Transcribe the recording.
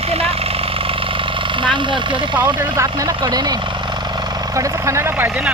ते ना नांगर किंवा ते पावर टिलर जात नाही ना कडेने, कडेचं खणायला पाहिजे ना.